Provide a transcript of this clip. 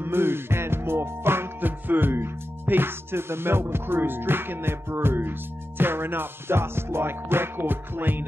Mood and more funk than food. Peace to the Melbourne crews drinking their brews, tearing up dust like record cleaners.